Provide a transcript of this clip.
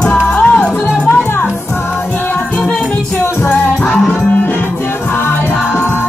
Oh, to the mothers, He has given me children. I will lift him higher.